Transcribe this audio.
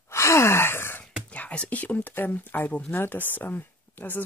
Ja, also ich und Album, ne? Das ist